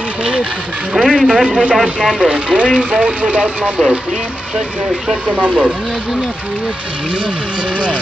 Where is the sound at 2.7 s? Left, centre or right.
Centre.